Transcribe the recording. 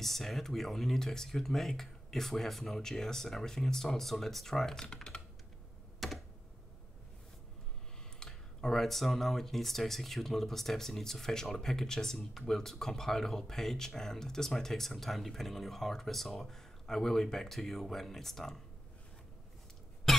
Said we only need to execute make if we have Node.js and everything installed, so let's try it. Alright, so now it needs to execute multiple steps. It needs to fetch all the packages, it will compile the whole page, and this might take some time depending on your hardware, so I will be back to you when it's done.